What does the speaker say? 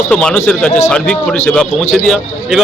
মানুষের কাছে সার্বিক পরিষেবা পৌঁছে দেওয়া এবং।